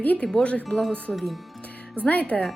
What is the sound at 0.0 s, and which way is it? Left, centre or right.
Speech, left.